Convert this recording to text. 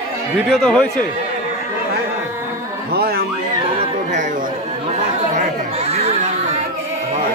Video তো হয়েছে। হয়, মামা তো ভাই হয়।